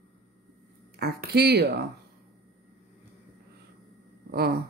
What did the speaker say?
Aqui, ó. Ó.